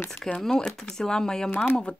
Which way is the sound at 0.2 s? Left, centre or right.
Centre.